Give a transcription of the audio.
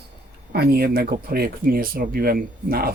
Ani jednego projektu nie zrobiłem na.